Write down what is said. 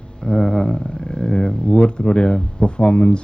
ஒவ்வொருத்தருடைய பெர்ஃபார்மன்ஸ்.